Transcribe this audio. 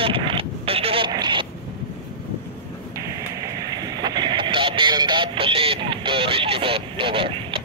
Rescue boat. Copy on that. Proceed to rescue boat. Over.